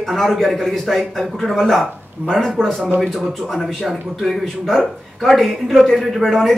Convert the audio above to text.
అనారోగ్యాన్ని కలిగిస్తాయి. అవి కుట్టడం వల్ల మరణం కూడా సంభవించవచ్చు అన్న విషయాన్ని గుర్తు ఎరిగి విషయం ఉంటారు. కాబట్టి ఇంటిలో తేనెటీగలు పెట్టడం అనేది.